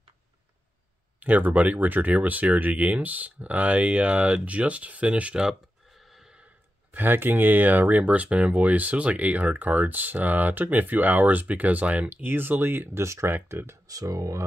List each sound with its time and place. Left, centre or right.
1.2 s speech: right
6.0 s snort: centre
7.0 s speech: right
12.2 s speech: right
13.0 s speech: right
13.3 s speech: right